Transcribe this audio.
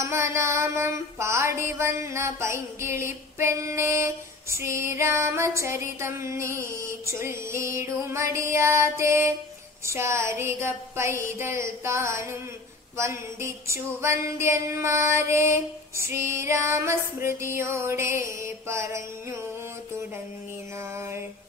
രാമനാമം പാടി വന്ന പൈങ്കിളിപ്പെണ്ണെ ശ്രീരാമചരിതം നീ ചൊല്ലിടുമടിയാതെ. ശാരിക പൈതൽ താനും വന്ദിച്ചു വന്ദ്യന്മാരെ ശ്രീരാമസ്മൃതിയോടെ പറഞ്ഞു തുടങ്ങിനാൾ.